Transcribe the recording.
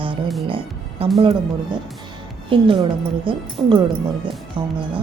யாரும் இல்லை, நம்மளோட முருகர், எங்களோட முருகர், உங்களோட முருகர், அவங்கள தான்.